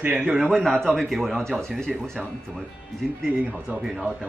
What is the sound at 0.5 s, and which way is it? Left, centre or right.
Speech, centre.